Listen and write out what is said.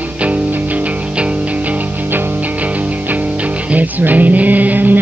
It's raining.